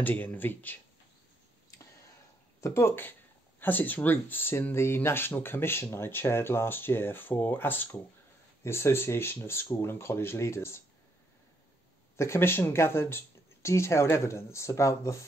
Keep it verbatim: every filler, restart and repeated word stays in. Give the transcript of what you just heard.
And Ian Veitch. The book has its roots in the National Commission I chaired last year for ASCL, the Association of School and College Leaders. The Commission gathered detailed evidence about the